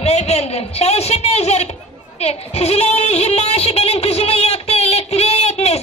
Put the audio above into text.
Beyefendi. Çalışın Ezer. Sizin oğlunuzun maaşı benim kızımın yaktığı elektriğe yetmez.